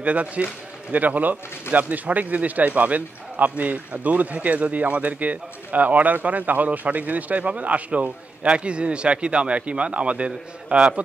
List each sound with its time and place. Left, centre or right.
0.0 s speech: right